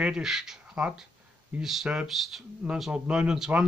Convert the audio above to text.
Beschädigt hat, wies selbst 1929.